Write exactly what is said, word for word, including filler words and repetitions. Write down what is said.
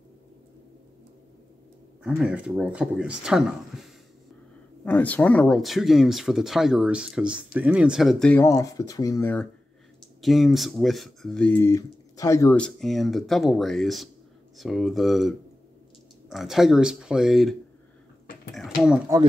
I may have to roll a couple games. Timeout. All right, so I'm gonna roll two games for the Tigers 'cause the Indians had a day off between their games with the Tigers and the Devil Rays. So the, uh, Tigers played at home on August